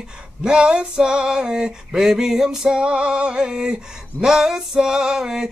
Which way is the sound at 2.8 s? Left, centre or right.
Right.